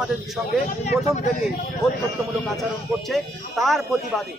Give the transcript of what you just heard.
আমাদের সঙ্গে প্রথম থেকে ঔদ্ধত্যমূলক আচরণ করছে, তার প্রতিবাদে।